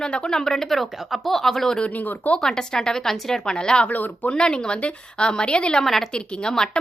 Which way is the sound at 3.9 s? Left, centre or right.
Left.